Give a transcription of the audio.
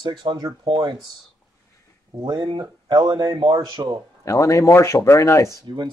600 points. Ellen A. Marshall. Ellen A. Marshall, very nice. You win.